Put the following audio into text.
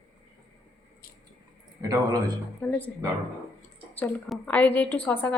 এটাও ভালো হয়েছে। ভালো হয়েছে? দারুণ। চল খাও। আর এই যে একটু শশা।